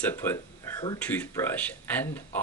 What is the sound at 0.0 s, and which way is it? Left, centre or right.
Speech, centre.